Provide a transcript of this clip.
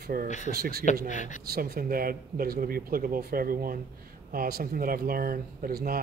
For 6 years now. Something that is going to be applicable for everyone. Something that I've learned that is not.